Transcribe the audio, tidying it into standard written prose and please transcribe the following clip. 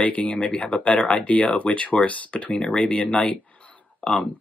Breaking and maybe have a better idea of which horse between Arabian Night,